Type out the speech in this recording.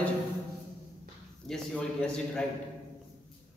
Yes, you all guessed it right.